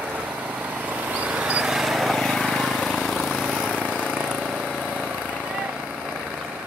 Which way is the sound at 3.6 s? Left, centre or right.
Left.